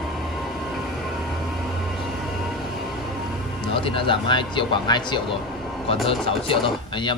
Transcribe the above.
Nó thì nó giảm 2 triệu, khoảng 2 triệu rồi, còn hơn 6 triệu thôi anh em.